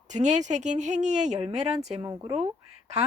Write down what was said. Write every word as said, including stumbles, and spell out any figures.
등에 새긴 행위의 열매란 제목으로.